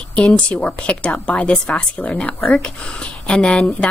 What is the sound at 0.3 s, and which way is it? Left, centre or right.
A woman's voice, left.